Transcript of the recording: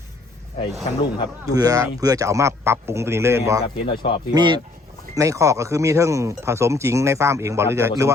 ไอ้ช่างลุงครับอยู่ เพื่อ เชียงใหม่ เพื่อจะเอามาปรับปรุงตัวนี้เลยบ่ แม่นครับเห็นเราชอบที่ มี ว่า ในคอกก็คือมีเทั้งผสมจริงในฟาร์มเองบ่หรือว่า